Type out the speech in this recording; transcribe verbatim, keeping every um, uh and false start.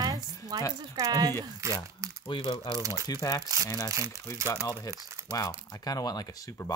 Guys, like and subscribe. Yeah, yeah. We've I've opened, what, two packs, and I think we've gotten all the hits. Wow, I kind of want like a super box.